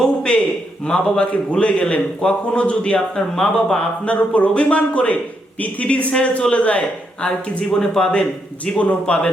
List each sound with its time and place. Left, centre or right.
0.9 s a man's voice: left
3.2 s speech: centre
4.0 s speech: left
7.2 s a man's voice: left
8.8 s speech: left